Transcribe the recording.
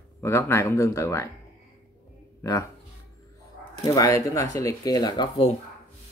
Và góc này cũng tương tự vậy. Được. Như vậy thì chúng ta sẽ liệt kê là góc vuông.